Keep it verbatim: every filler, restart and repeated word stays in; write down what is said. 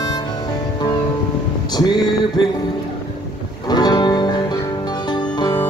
To be free.